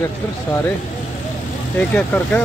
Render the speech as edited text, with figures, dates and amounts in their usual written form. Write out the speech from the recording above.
Tractor सारे एक एक करके।